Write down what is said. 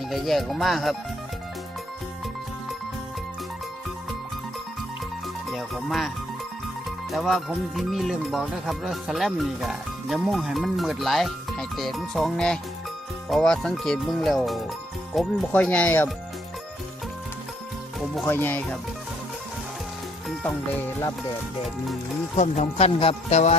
นี่ก็แยกออกมาครับ แยกออกมา แต่ว่าผมที่มีเรื่องบอกนะครับ แล้วสแลมนี่ก็อย่ามุ่งให้มันมืดหลาย ให้แดดมันส่องแน่ เพราะว่าสังเกตเบิ่งแล้วกบมันบ่ค่อยใหญ่ครับ กบบ่ค่อยใหญ่ครับ มันต้องได้รับแดด แดดนี่มีความสำคัญครับ แต่ว่า